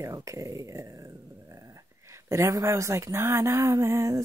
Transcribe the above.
Okay, yeah. But everybody was like, nah, man.